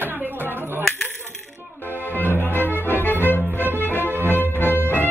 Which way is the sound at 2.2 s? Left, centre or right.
Left.